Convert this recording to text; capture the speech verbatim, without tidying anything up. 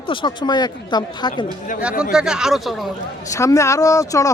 তো সবসময় এক দাম থাকে না। এখন থেকে আরো চড়া হবে। সামনে আরো চড়া।